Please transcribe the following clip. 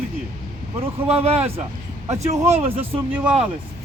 Порохова вежа. А чого ви засумнівались?